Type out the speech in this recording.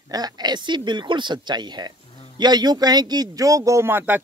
ऐसी बिल्कुल सच्चाई है। या यूं कहें कि जो गौ माता।